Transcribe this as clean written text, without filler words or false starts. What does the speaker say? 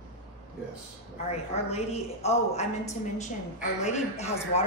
Yes. All right, Our Lady, oh, I meant to mention, Our Lady has water.